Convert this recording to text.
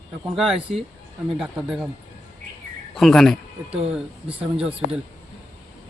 এখনকার আইসি আমি ডাক্তার দেখাম। কোনখানে? এই তো বিশ্রামগঞ্জ হসপিটাল।